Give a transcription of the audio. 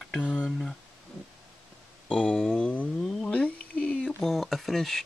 Done all day. Well, I finished.